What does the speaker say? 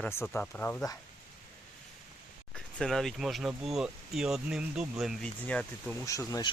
Красота, правда? Це навіть можна було і одним дублем відзняти, тому що знайшов.